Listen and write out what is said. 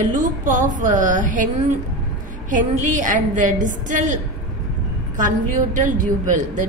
Loop of Henle and the distal convoluted tubule. The